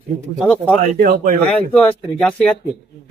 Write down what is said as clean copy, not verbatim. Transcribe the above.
ಅದು ಇದು ಹಚ್ತ್ರಿ, ಗ್ಯಾಸಿಗೆ ಹತ್ತಿ.